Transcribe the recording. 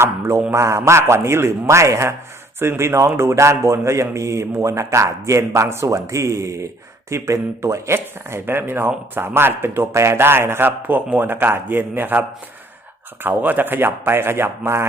ำลงมามากกว่านี้หรือไม่ฮะซึ่งพี่น้องดูด้านบนก็ยังมีมวลอากาศเย็นบางส่วนที่เป็นตัว S เห็นไหมพี่น้องสามารถเป็นตัวแปรได้นะครับ พวกมวลอากาศเย็นเนี่ยครับ เขาก็จะขยับไปขยับมา